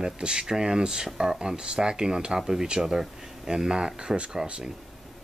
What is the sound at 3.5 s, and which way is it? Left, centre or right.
Speech, centre.